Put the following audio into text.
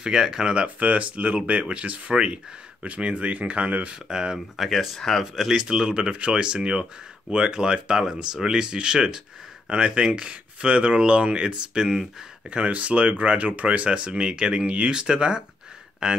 Forget kind of that first little bit, which is free, which means that you can kind of, I guess, have at least a little bit of choice in your work-life balance, or at least you should. And I think further along, it's been a kind of slow, gradual process of me getting used to that and